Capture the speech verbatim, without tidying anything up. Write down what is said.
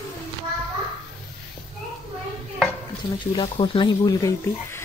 अच्छा, मैं चूल्हा खोलना ही भूल गई थी।